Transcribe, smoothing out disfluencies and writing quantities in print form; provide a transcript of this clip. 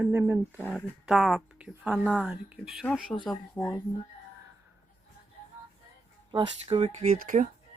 Елементари, тапки, фонарики, все, що завгодно. Пластикові квітки.